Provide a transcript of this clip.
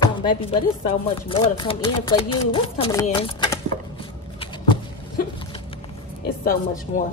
Baby, but it's so much more to come in for you. What's coming in? It's so much more.